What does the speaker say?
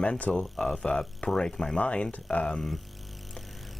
Of Break My Mind.